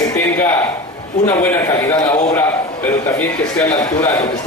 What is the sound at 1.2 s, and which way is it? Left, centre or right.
A man's voice, centre.